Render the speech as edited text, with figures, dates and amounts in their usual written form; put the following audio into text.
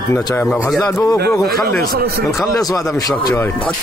شاي عم أبو حزلان، بوك بوك نخلص وهذا بنشرب شاي.